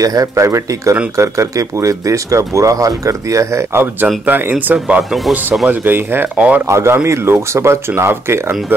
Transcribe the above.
है, प्राइवेटीकरण कर करके पूरे देश का बुरा हाल कर दिया है। अब जनता इन सब बातों को समझ गई है और आगामी लोकसभा चुनाव के अंदर।